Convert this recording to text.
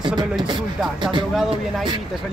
Solo lo insulta, está drogado bien ahí, te.